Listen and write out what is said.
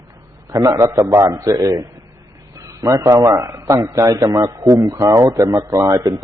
คณะรัฐบาลเสียเอง หมายความว่าตั้งใจจะมาคุมเขาแต่มากลายเป็น